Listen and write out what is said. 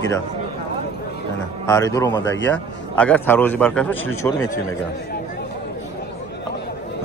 Гира. Харидор омадагия. Агар тарози баркашо 44 метиё меган.